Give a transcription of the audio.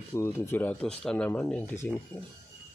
700 tanaman yang di sini.